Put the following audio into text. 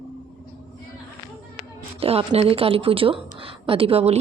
তো আপনাদের কালী পুজো বা দীপাবলি।